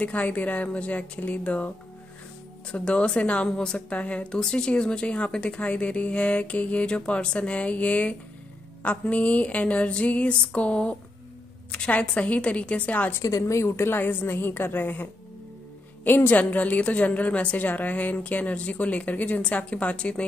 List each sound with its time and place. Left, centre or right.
0.0 s speech: left
2.7 s speech: left
13.2 s a woman's voice: left
13.7 s a woman's voice: left
16.3 s a woman's voice: left